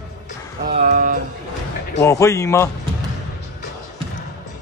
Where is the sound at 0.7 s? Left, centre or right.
Right.